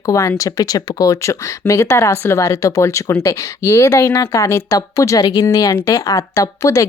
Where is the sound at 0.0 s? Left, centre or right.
Left.